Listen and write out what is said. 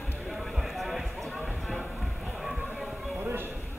Barış.